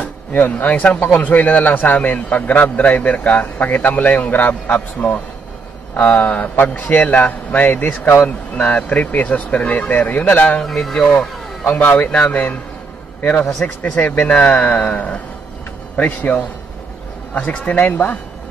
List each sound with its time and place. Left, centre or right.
0.0 s a man's voice: left
10.6 s speech: centre
11.6 s a man's voice: left
13.5 s speech: centre
13.9 s a man's voice: left